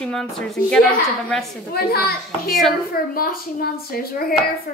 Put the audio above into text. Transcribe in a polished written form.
Monsters and get onto the rest of the We're not here for Moshi Monsters. We're here for